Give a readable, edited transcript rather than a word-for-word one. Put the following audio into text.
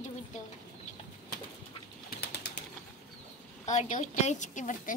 और दोस्तों इसके बर्तन।